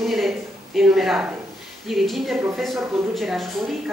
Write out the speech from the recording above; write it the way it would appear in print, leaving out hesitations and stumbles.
Enumerate. Diriginte, profesor, conducerea școlii.